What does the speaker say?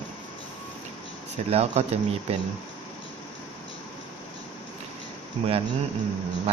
เสร็จแล้วก็จะมีเป็น เหมือน